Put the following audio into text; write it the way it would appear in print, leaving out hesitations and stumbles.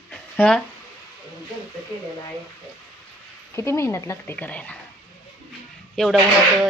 हा, किती मेहनत लागते करायला एवढा उन्हाचं.